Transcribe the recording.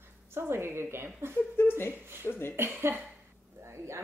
Sounds like a good game. It was neat. It was neat. I